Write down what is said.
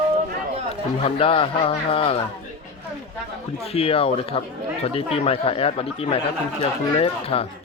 คุณฮอนด้า555ล่ะ คุณเคียวนะครับ สวัสดีปีใหม่ค่ะแอดสวัสดีปีใหม่ครับคุณเคียวคุณเล็กค่ะ